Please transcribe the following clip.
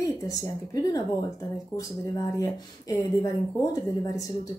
Ripetersi anche più di una volta nel corso dei vari incontri, delle varie sedute.